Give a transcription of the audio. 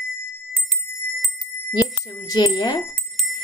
Niech się dzieje.